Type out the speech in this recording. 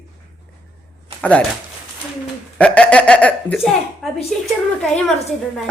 അതാരാ? അഭിഷേക് ശർമ്മ കൈ മറിച്ചിട്ടുണ്ടായിരുന്നു.